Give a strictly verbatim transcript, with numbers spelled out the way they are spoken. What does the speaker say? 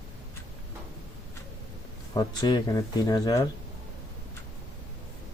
হচ্ছে এখানে তিন হাজার।